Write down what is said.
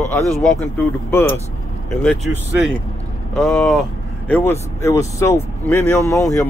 I just walking through the bus and let you see. It was so many of them on here.